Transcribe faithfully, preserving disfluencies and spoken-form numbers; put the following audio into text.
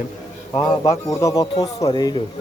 Aa, bak burada Vatos var Eylül.